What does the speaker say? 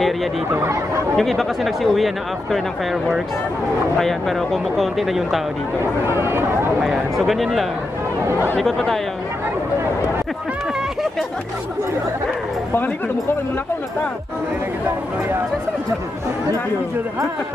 Area dito. Yung iba kasi nagsiuwian na after ng fireworks. Ayan, pero kumukonti na yung tao dito. Ayan, so ganyan lang. Ikot pa tayo. Pangalikot mo ko kay nakaw na ta. Video.